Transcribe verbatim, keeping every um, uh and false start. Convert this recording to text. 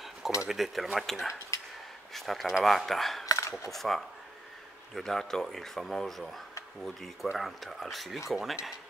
Come vedete, la macchina è stata lavata poco fa, gli ho dato il famoso W D quaranta al silicone.